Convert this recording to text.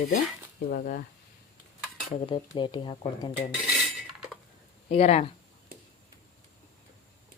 ಇದು ಇವಾಗ ತೆಗೆದು ಪ್ಲೇಟಿಗೆ ಹಾಕ್ಕೊಡ್ತೀನಿ ರೀ ಅವ್ನಿಗೆ. ಈಗ ರಾಣ.